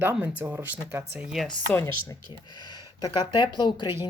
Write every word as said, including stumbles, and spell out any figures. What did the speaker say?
Фундамент цього рушника — це є соняшники. Така тепла українська.